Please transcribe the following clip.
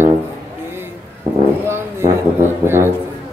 Be. You want it better.